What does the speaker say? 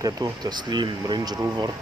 وبركاته. تسليم رينج روفر.